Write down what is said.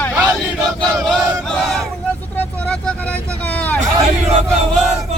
मंगळसूत्र चोराचं करायचं काय?